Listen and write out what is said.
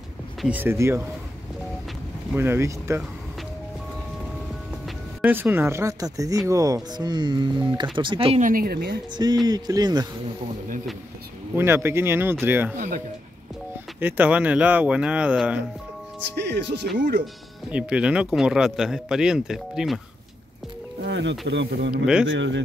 Y se dio. Buena vista. Es una rata, te digo. Es un castorcito. Hay una negra, mira. Sí, qué linda. Una pequeña nutria. Anda acá. Estas van al agua, nada. Sí, eso seguro. Y pero no como ratas, es pariente, prima. Ah, no, perdón, perdón. No me ¿Ves?